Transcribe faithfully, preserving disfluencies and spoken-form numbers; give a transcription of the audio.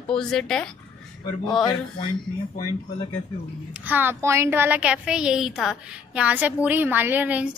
Opposite है। पर वो और पॉइंट नहीं है, पॉइंट वाला कैफे हो गई है। हाँ, पॉइंट वाला कैफ़े यही था। यहाँ से पूरी हिमालयन रेंज।